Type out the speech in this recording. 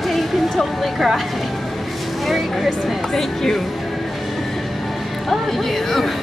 Okay, you can totally cry. Merry Christmas. Thank you. Oh, thank you.